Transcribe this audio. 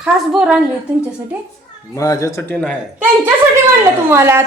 खास बोर आणली त्यांच्यासाठी. माझ्यासाठी नाही. त्यांच्यासाठी म्हणलं तुम्हाला.